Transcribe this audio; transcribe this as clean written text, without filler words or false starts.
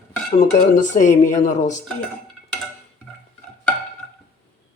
നമുക്ക് ഒന്ന് സേമിയ ഒന്ന് റോസ്റ്റ് ചെയ്യാം.